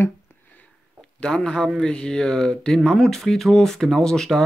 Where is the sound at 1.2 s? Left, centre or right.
Centre.